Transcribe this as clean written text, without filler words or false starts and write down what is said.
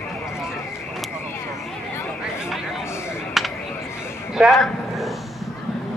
Set.